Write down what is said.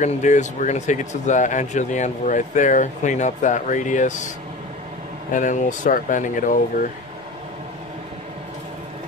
We're going to do is we're going to take it to the edge of the anvil right there, clean up that radius, and then we'll start bending it over.